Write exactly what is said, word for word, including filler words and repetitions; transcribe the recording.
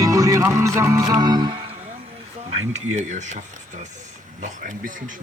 Meint ihr, ihr schafft das noch ein bisschen schneller?